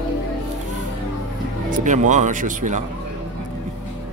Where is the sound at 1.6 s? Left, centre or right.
Right.